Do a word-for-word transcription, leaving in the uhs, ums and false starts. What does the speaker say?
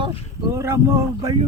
ఓ రమ్మో. బయ్యి.